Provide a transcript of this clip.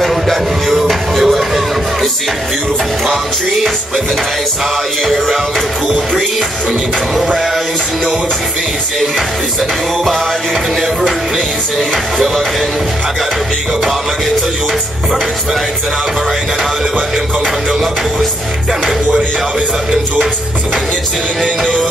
Than you. You again, you see the beautiful palm trees, weather nice all year round with a cool breeze. When you come around, you should know what you're facing. It's a new bond you can never replace it. Yo again, I got the big up all my ghetto youths. From Richmond Heights and Alpharine and all of them come from down a coast. Them the boy, they always have them jokes. So when you're chilling in the